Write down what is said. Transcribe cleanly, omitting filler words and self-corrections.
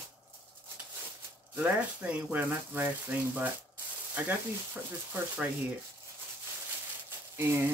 The last thing, well, not the last thing, but I got this purse right here. And